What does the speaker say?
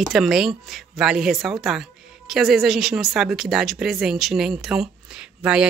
E também vale ressaltar que às vezes a gente não sabe o que dá de presente, né? Então, vai